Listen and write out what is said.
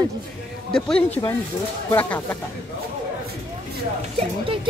Depois a gente vai nos outros. Pra cá, pra cá.